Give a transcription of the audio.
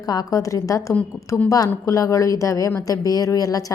ಹಾಕೋದ್ರಿಂದ ತುಂಬ ಅನುಕೂಲಗಳು ಇದ್ದಾವೆ ಮತ್ತು ಬೇರು ಎಲ್ಲ.